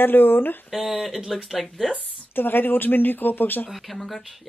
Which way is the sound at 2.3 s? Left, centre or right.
Left.